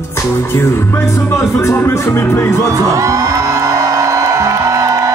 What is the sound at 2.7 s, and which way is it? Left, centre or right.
Music, right.